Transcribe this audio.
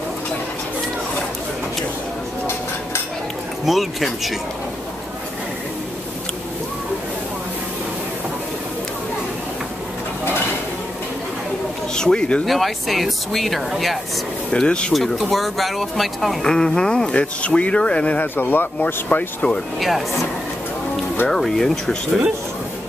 Mulkimchi. Sweet, isn't it? No, I say it's sweeter, yes. It is sweeter. You took the word right off my tongue. Mm-hmm. It's sweeter and it has a lot more spice to it. Yes. Very interesting.